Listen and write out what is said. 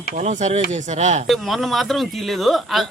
పొలం సర్వే చేశారా? మొన్న మాత్రం తీయలేదు.